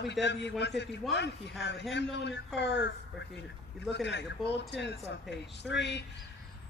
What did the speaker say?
LVW 151. If you have a hymnal in your car, or if you're looking at your bulletin, it's on page 3.